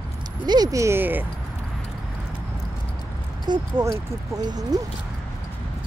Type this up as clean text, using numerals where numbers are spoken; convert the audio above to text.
리비. Good boy, good boy 했니?